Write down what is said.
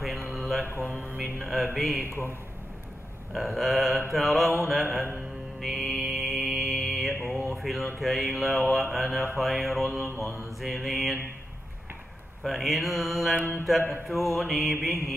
لكم من أبيكم ألا ترون أني أوفي الكيل وأنا خير المنزلين. فإن لم تأتوني به.